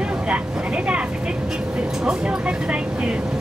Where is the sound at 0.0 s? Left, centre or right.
Centre.